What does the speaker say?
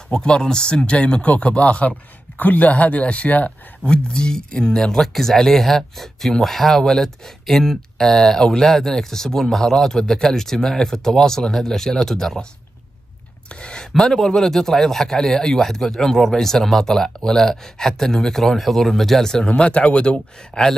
وكبار السن جاي من كوكب آخر. كل هذه الأشياء ودي أن نركز عليها في محاولة أن أولادنا يكتسبون مهارات والذكاء الاجتماعي في التواصل، أن هذه الأشياء لا تدرس. ما نبغى الولد يطلع يضحك عليه أي واحد قاعد عمره 40 سنة ما طلع، ولا حتى أنهم يكرهون حضور المجالس لأنهم ما تعودوا على.